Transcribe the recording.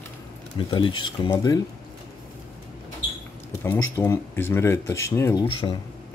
Металлическую модель, потому что он измеряет точнее, лучше.